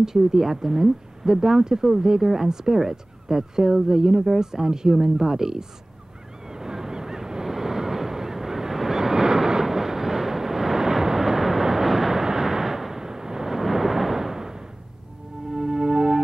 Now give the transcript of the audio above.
To the abdomen, the bountiful vigor and spirit that fill the universe and human bodies.